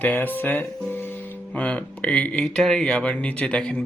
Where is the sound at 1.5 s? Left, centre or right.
Centre.